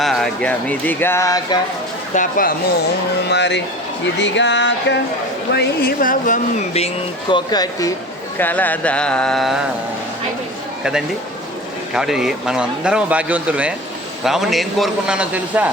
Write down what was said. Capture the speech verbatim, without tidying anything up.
భాగ్యమిదిగాక తపము మరి ఇదిగాక వైభవం ఇంకొకటి కలదా కదండి. కాబట్టి మనం అందరం భాగ్యవంతులమే. రాముడిని ఏం కోరుకున్నానో తెలుసా?